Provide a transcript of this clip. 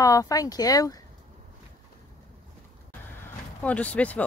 Oh, thank you. Well, just a bit of an